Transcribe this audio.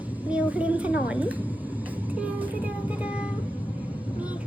วิวริมถนน ตึงตึงตึงตึง นี่